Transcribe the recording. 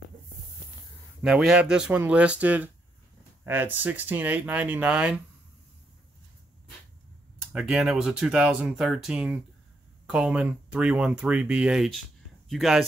Now we have this one listed at $16,899. Again, it was a 2013 Coleman 313BH. If you guys